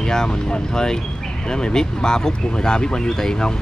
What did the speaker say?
Ra mình thuê. Nếu mày biết 3 phút của người ta biết bao nhiêu tiền không?